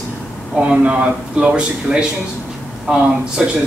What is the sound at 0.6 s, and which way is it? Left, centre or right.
Speech, centre.